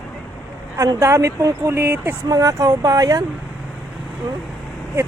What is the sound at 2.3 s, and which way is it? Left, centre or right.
Speech, right.